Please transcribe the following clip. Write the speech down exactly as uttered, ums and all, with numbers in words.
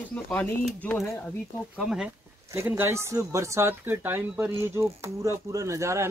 इसमें पानी जो है अभी तो कम है, लेकिन गाइस बरसात के टाइम पर ये जो पूरा पूरा नज़ारा है।